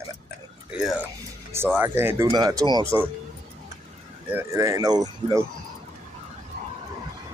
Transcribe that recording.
Yeah. So I can't do nothing to them. So it ain't no, you know.